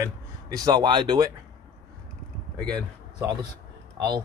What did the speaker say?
This is how I do it. Again, so I'll